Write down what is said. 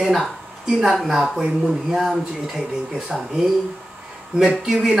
In ah i natna koi mun hiam cih i theih ding kisam hi. Matthew in